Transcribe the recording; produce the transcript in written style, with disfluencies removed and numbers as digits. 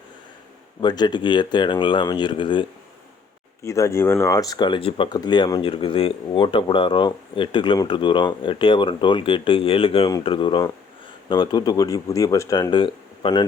பட்ஜெட்டுக்கு ஏற்ற இடங்கள்லாம் அமைஞ்சிருக்குது. கீதா ஜீவன் ஆர்ட்ஸ் காலேஜ் பக்கத்துலேயே அமைஞ்சிருக்குது. ஓட்டப்பிடாரம் 8 கிலோமீட்டர் தூரம். எட்டயபுரம் டோல்கேட்டு 7 கிலோமீட்டர் தூரம். நம்ம தூத்துக்குடி புதிய பஸ் ஸ்டாண்டு 12.